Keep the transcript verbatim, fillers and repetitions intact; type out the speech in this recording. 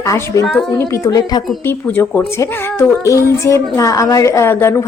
আসবেন, তো উনি পিতলের ঠাকুরটি পুজো করছেন। তো এই যে আমার গানু।